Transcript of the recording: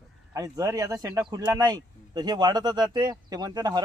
आणि जर याचा शेंडा खुडला नाही तर हे वाढतच जाते. ते म्हणते ना.